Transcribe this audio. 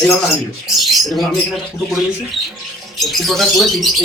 এইভাবে লাগিয়ে দেবো। দেখুন আমি এখানে একটা ফুটো করে নিয়েছি, এই ফুটোটা করেছি।